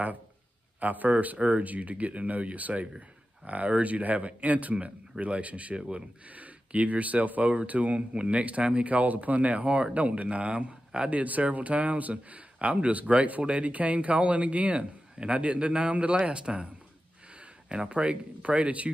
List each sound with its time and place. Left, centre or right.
0.7 s speech: right
17.6 s speech: right